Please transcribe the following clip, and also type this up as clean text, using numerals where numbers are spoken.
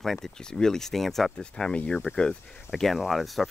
Plant that just really stands out this time of year because, again, a lot of the stuff